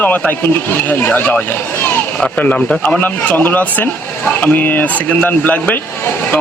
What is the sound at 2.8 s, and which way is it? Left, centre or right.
Speech, left.